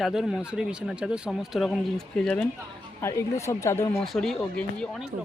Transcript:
চাদর, মশারি, বিছানার চাদর, সমস্ত রকম জিনিস পেয়ে যাবেন। আর এগুলো সব চাদর, মশারি ও গেঞ্জি অনেক।